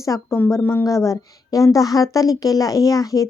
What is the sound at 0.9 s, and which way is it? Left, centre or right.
A woman's voice, left.